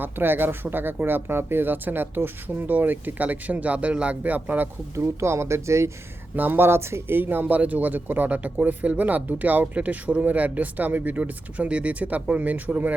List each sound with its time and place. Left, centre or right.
0.0 s speech: right
4.9 s speech: right
6.3 s speech: right